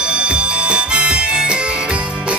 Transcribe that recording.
(no speech)